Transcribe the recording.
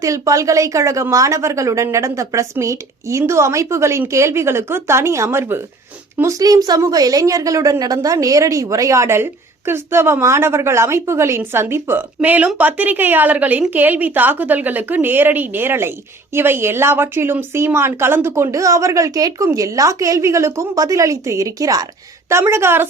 பல்கலைக்கழக மாணவர்களுடன் நடந்த பிரஸ் மீட், இந்து அமைப்புகளின் கேள்விகளுக்கு தனி அமர்வு, முஸ்லிம் சமூக இளைஞர்களுடன் நடந்த நேரடி உரையாடல், கிறிஸ்தவ மாணவர்கள் அமைப்புகளின் சந்திப்பு, மேலும் பத்திரிகையாளர்களின் கேள்வி தாக்குதல்களுக்கு நேரடி நேரலை, இவை எல்லாவற்றிலும் சீமான் கலந்து கொண்டு அவர்கள் கேட்கும் எல்லா கேள்விகளுக்கும் பதிலளித்து இருக்கிறார். தமிழக அரசு.